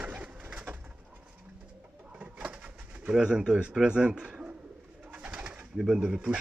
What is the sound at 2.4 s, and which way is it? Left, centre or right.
Pigeon, right.